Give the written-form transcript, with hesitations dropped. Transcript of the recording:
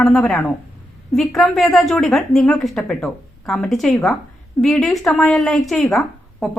കാണുന്നവരാണോ? വിക്രം വേദ ജോഡികൾ നിങ്ങൾക്കിഷ്ടപ്പെട്ടോ? കമന്റ് ചെയ്യുക. വീഡിയോ ഇഷ്ടമായാൽ ലൈക്ക് ചെയ്യുക. ഒപ്പം.